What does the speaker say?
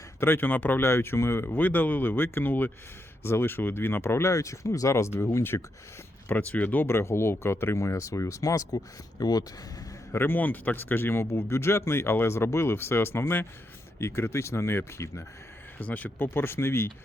Третю направляючу ми видалили, викинули, залишили дві направляючих. Ну і зараз двигунчик працює добре, головка отримує свою смазку. От. Ремонт, так скажімо, був бюджетний, але зробили все основне і критично необхідне. Значить, по поршневій.